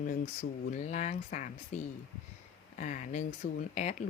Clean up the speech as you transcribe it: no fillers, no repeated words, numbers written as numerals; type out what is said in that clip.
10 ล่าง 34 10 แอด